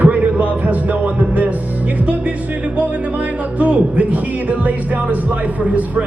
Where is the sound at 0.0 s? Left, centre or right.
Right.